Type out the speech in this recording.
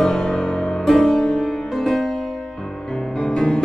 (no speech)